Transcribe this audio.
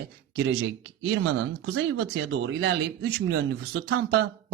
Girecek. Irma'nın kuzeybatıya doğru ilerleyip 3 milyon nüfuslu Tampa.